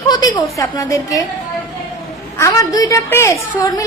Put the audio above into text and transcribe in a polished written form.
ক্ষতি করছে আপনাদেরকে? আমার দুইটা পেজ, শর্মিলা।